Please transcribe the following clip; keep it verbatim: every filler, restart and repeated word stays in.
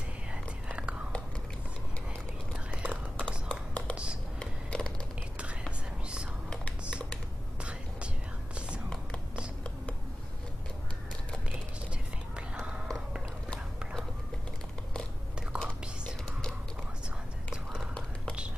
À tes vacances, une nuit très reposante et très amusante, très divertissante. Et je te fais plein, plein, plein, plein de gros bisous. Prends soin de toi. Ciao.